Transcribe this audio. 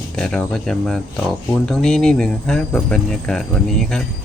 แต่เราก็จะมาต่อปูนตรงนี้นิดหนึ่งครับกับบรรยากาศวันนี้ครับ